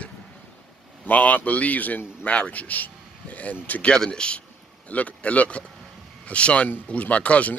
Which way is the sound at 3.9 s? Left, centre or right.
Centre.